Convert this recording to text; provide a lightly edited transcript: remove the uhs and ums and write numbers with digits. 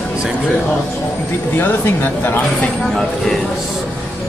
Same shit. The other thing that I'm thinking of is,